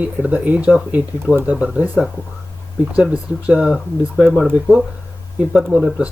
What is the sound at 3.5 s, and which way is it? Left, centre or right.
Speech, right.